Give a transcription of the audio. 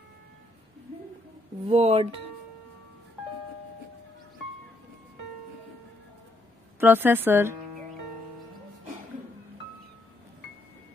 Word processor.